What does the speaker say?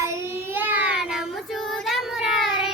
కళ్యాణము చూదమురారే.